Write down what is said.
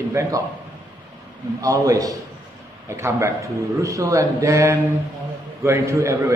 In Bangkok. Always I come back to Russell and then going to everywhere.